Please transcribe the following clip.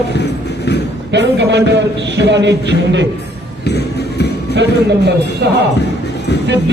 Platoon commander Shivani Zende. Platoon number 6.